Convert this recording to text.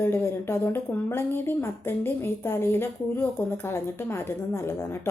വരും കേട്ടോ. അതുകൊണ്ട് കുമ്പളങ്ങയുടെയും മത്തന്റെയും ഈ തലയിലെ കുരുവൊക്കെ ഒന്ന് കളഞ്ഞിട്ട് മാറ്റുന്നത് നല്ലതാണ് കേട്ടോ.